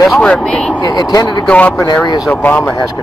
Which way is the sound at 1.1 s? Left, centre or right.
Left.